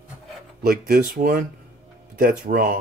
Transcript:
Like this one, but that's wrong.